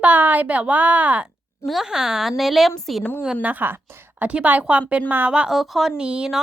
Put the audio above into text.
บายแบบว่าเนื้อหาในเล่มสีน้ำเงินนะคะ อธิบายความเป็นมาว่าเออข้อนี้เนาะ